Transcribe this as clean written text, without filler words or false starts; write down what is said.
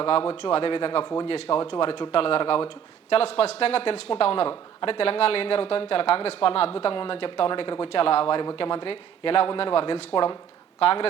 కావచ్చు, అదేవిధంగా ఫోన్ చేసి కావచ్చు, వారి చుట్టాల ద్వారా కావచ్చు, చాలా స్పష్టంగా తెలుసుకుంటా ఉన్నారు. అంటే తెలంగాణలో ఏం జరుగుతుంది, చాలా కాంగ్రెస్ పాలన అద్భుతంగా ఉందని చెప్తా ఉన్నాడు. ఇక్కడికి వచ్చి అలా వారి ముఖ్యమంత్రి ఎలా ఉందని వారు తెలుసుకోవడం, కాంగ్రెస్.